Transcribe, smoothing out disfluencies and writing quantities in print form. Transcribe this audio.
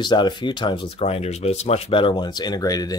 Used that a few times with grinders, but it's much better when it's integrated